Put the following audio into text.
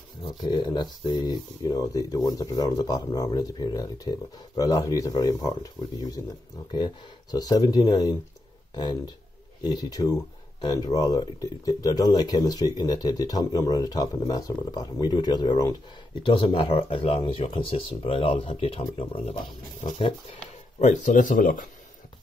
Okay, and that's the, you know, the ones that are down at the bottom normally of the periodic table. But a lot of these are very important. We'll be using them. Okay, so 79 and 82, and rather, they're done like chemistry in that they have the atomic number on the top and the mass number on the bottom. We do it the other way around. It doesn't matter as long as you're consistent, but I'll always have the atomic number on the bottom. Okay, right, so let's have a look.